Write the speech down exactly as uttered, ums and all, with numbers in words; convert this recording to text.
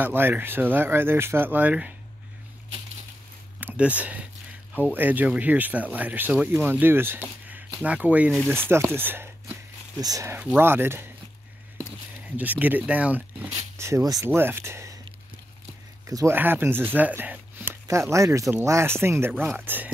Fat lighter. So that right there is fat lighter. This whole edge over here is fat lighter. So what you want to do is knock away any of this stuff that's, that's rotted and just get it down to what's left. Because what happens is that fat lighter is the last thing that rots.